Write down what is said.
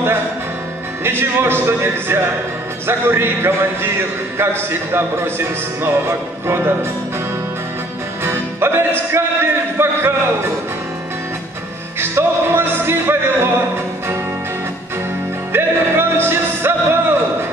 Ничего, что нельзя, закури, командир, как всегда бросим с Нового года. По 5 капель в бокал, чтоб мозги повело, верю, кончится бал.